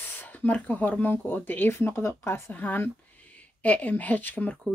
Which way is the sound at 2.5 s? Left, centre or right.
Left.